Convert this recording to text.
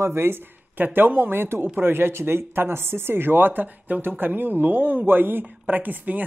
Uma vez que até o momento o projeto de lei está na CCJ, então tem um caminho longo aí para que venha.